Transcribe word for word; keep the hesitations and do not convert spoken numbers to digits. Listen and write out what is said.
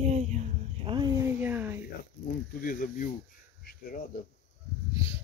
Ай-яй-яй, ай-яй-яй. Я вон туди заб'ю штира, да.